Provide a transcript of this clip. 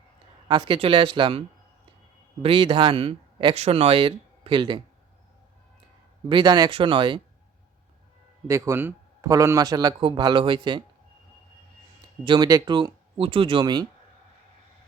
আজকে চলে আসলাম ব্রি ধান 109-এর ফিল্ডে। ব্রি ধান 109, দেখুন ফলন মাশাআল্লাহ খুব ভালো হয়েছে। জমিটা একটু উঁচু জমি।